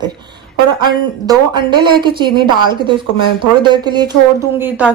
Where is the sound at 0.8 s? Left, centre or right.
Centre.